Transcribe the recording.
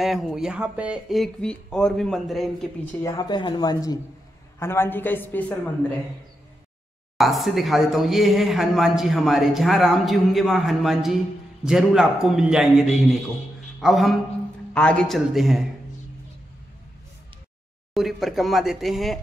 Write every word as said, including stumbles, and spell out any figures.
मैं हूँ। यहाँ पे एक भी और भी मंदिर है इनके पीछे। यहाँ पे हनुमान जी, हनुमान जी का स्पेशल मंदिर है। पास से दिखा देता हूँ। ये है हनुमान जी हमारे, जहाँ राम जी होंगे वहाँ हनुमान जी जरूर आपको मिल जाएंगे देखने को। अब हम आगे चलते हैं, पूरी परिक्रमा देते हैं।